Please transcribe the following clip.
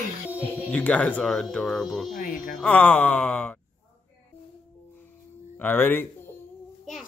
You guys are adorable. There you go. Oh. All right, ready? Yes.